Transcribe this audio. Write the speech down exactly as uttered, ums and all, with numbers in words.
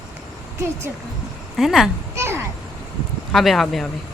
है না? হবে হবে হবে।